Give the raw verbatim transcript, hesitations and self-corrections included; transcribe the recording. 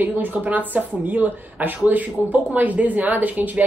Período onde o campeonato se afunila, as coisas ficam um pouco mais desenhadas, que a gente vê.